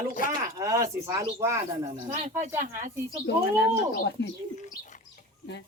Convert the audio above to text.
ลูกว่าเออสีฟ้าลูกว่านั่นนั่น ไม่ค่อยจะหาสีชมพู ลงอันนั้นมาก่อนนะ